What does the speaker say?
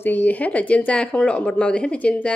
Gì hết ở trên da, không lộ một màu gì hết ở trên da.